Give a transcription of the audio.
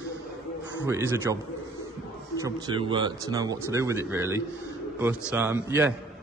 It is a job to know what to do with it, really. But yeah.